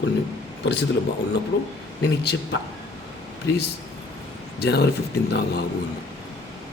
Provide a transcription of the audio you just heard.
కొన్ని పరిస్థితులు ఉన్నప్పుడు నేను ఇది చెప్పా, ప్లీజ్ జనవరి 15 దాకా ఆగు అన్నా.